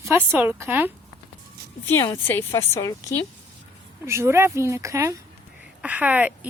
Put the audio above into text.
Fasolkę, więcej fasolki, żurawinkę. Aha, i